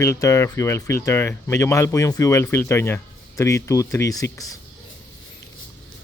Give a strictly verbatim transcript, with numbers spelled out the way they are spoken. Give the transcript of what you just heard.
Filter, fuel filter. Medyo mahal po yung fuel filter niya. three two three six.